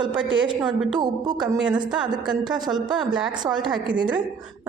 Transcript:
ಸ್ವಲ್ಪ ಟೇಸ್ಟ್ ನೋಡಿಬಿಟ್ಟು ಉಪ್ಪು ಕಮ್ಮಿ ಅನ್ನಿಸ್ತಾ, ಅದಕ್ಕಂತ ಸ್ವಲ್ಪ ಬ್ಲ್ಯಾಕ್ ಸಾಲ್ಟ್ ಹಾಕಿದ್ದೀನಿ ರೀ.